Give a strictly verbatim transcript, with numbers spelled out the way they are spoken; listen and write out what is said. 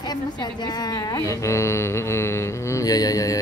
M saja. Hmm, hmm, hmm, ya ya ya ya.